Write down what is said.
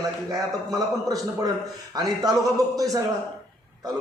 की काय, आता मला पण प्रश्न पडेल आणि तालुका बघतोय सगळा.